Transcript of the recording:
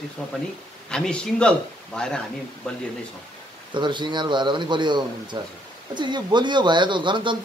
पनि हामी सिङ्गल भएर हामी बलियो नै छौँ। तपाईँहरू सिङ्गल भएर पनि बलियो हुनुहुन्छ। अच्छा, यो बलियो भएर त गणतन्त्र।